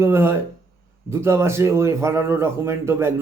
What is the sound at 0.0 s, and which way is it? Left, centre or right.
A man's voice, centre.